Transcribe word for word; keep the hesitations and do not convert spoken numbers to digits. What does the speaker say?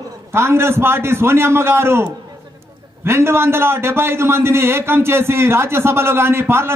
Congress party సోనియమ్మ గారు రెండు వందల డెబ్బై ఐదు మందిని ఏకం చేసి రాజ్యసభలో కానీ పార్లమెంట్.